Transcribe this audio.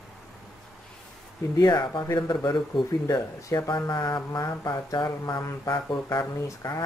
India, apa film terbaru Govinda? Siapa nama pacar Mamta Kulkarni?